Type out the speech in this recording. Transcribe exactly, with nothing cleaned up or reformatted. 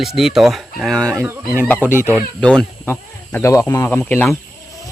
Dito, na in- inimba ko dito doon, no. Nagawa ko mga kamukil lang.